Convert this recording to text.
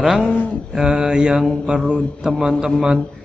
Sekarang yang perlu teman-teman